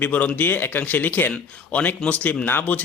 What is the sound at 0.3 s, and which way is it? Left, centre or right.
Speech, left.